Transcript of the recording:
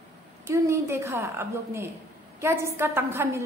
क्यों नहीं देखा आप लोग ने? क्या चीज का तनख्वाह मिल